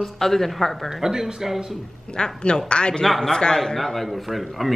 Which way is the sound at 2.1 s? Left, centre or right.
Centre.